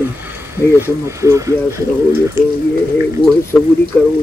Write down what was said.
नहीं, ऐसा मत करो, प्यास रहो, ये करो, ये है वो है, सबूरी करो।